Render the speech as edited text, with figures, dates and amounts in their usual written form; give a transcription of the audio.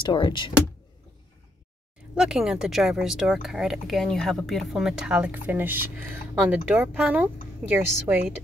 Storage. Looking at the driver's door card, again you have a beautiful metallic finish on the door panel, your suede.